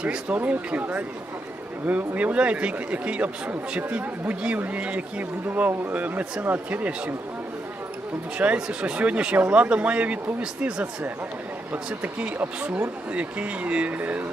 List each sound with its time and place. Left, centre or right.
0.0 s speech: right
8.4 s speech: right
12.0 s speech: right